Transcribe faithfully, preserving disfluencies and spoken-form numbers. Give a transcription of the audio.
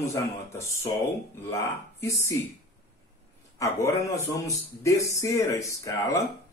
A nota Sol, Lá e Si. Agora nós vamos descer a escala.